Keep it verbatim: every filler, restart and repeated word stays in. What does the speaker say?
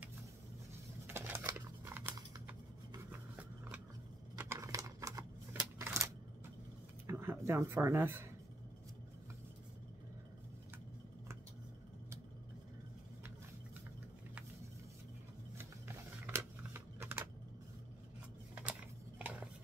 I don't have it down far enough.